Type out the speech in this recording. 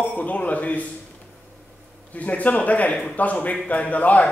Kokku tulla, siis neid sõnu tegelikult tasub ikka endale aega.